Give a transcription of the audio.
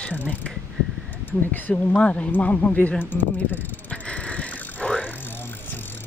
Nek se umara i mamu mi.